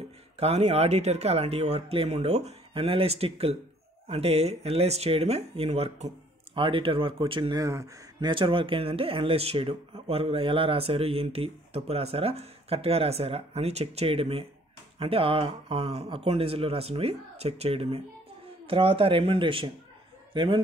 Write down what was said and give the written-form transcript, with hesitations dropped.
కానీ ఆడిటర్కి అలాంటి వర్క్లు ఏమి ఉండవు. అనలిస్టికల్ అంటే అనలైజ్ చేయడమే in work. Auditor work వచ్చి నేచర్ వర్క్ ఏంటంటే అనలైజ్ చేయడం, వర్క్ ఎలా రాశారు, ఏంటి, తప్పు రాశారా కరెక్ట్గా రాశారా అని చెక్ చేయడమే, అంటే అకౌంటెన్సీలో రాసినవి చెక్ చేయడమే. తర్వాత రెమ్యునరేషన్.